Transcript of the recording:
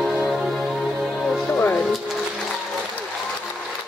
Sure.